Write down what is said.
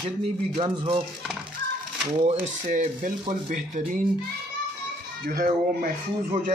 जितनी भी गन्स हो वो इससे बिल्कुल बेहतरीन जो है वो महफूज हो जाए।